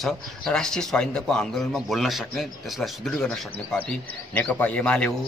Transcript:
र राष्ट्रिय स्वाधीनताको आन्दोलनमा बोल्न सक्ने, त्यसलाई सुदृढ गर्न सक्ने पार्टी नेकपा एमाले हो।